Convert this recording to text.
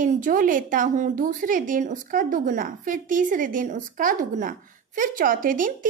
जो लेता हूँ दूसरे दिन उसका दुगना, फिर तीसरे दिन उसका दुगना, फिर चौथे दिन।